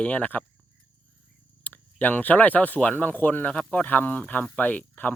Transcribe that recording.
เงี้ยนะครับ อย่างชาวไร่ชาวสวนบางคนนะครับ ก็ทำไปทำ